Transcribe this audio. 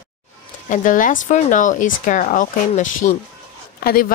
And the last for now is karaoke machine. A